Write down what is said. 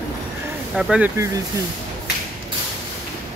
Il n'y a pas de pub ici.